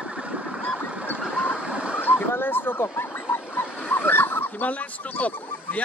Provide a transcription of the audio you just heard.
Himalayan snowcock, Himalayan snowcock.